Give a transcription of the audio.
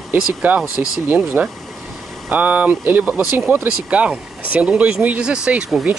Esse carro, 6 cilindros, né? Você encontra esse carro sendo um 2016, com 20.